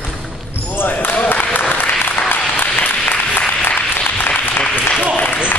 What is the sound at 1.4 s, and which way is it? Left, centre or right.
Applause, left.